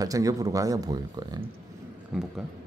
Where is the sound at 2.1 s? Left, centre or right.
Centre.